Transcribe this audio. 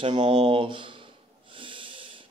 Hemos